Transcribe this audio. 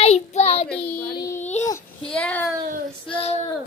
Hi, buddy. Yeah, so.